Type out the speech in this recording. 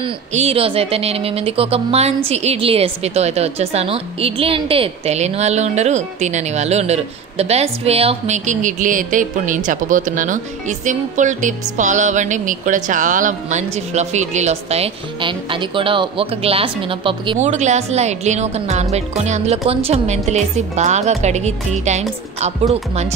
ఈ రోజైతే నేను మీ ముందుకు ఒక మంచి ఇడ్లీ రెసిపీతో అయితే వచ్చేసాను. ఇడ్లీ అంటే తెలియని వాళ్ళు ఉండరు, తినని వాళ్ళు ఉండరు. The best way of making idli అయితే ఇప్పుడు నేను చెప్పబోతున్నాను. ఈ simple tips follow అవ్వండి, మీకు కూడా చాలా మంచి ఫ్లఫీ ఇడ్లీలు వస్తాయి. అండ్ అది కూడా ఒక గ్లాస్ మినపప్పుకి 3 గ్లాసుల ఇడ్లీని ఒక నానబెట్టుకొని అందులో కొంచెం మెంతులేసి బాగా కడిగి 3 టైమ్స్, అప్పుడు మంచి